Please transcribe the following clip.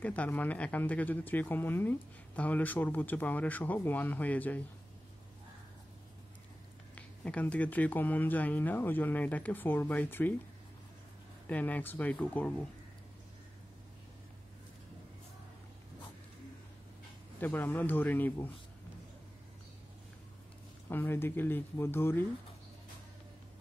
তার মানে এখান থেকে যদি 3 কমন নিই তাহলে সর্বোচ্চ পাওয়ারের সহগ 1 হয়ে যায়। এখান থেকে 3 কমন যায় না, ওই জন্য এটাকে 4/3 tan x by 2 করব। এবার আমরা ধরে নিব, আমরা এদিকে লিখব ধরি।